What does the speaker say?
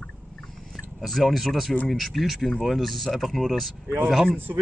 Es ist ja auch nicht so, dass wir irgendwie ein Spiel spielen wollen. Das ist einfach nur das. Ja, wir haben.